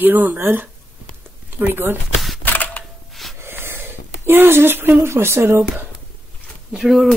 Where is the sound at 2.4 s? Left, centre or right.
Left.